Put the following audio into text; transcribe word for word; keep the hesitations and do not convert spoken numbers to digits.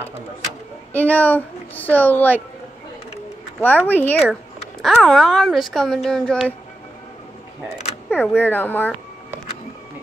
Or something. You know, so like, why are we here? I don't know. I'm just coming to enjoy. Okay. You're a weirdo, Mark.